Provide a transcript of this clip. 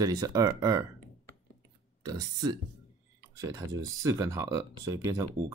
这里是2、2的4，所以它就是4根号2，所以变成5。